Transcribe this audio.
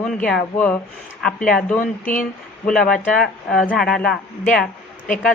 घ्या व आपल्या 2-3 गुलाबाच्या झाडाला द्या. एका.